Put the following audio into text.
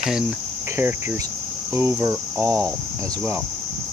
10 characters overall as well.